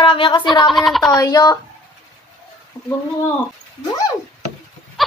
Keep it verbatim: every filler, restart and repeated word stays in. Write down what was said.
Marami kasi ramen ng toyo. Mukbang mo. Mm.